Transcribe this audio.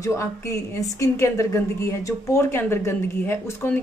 जो आपकी स्किन के अंदर गंदगी है, जो पोर के अंदर गंदगी है, उसको।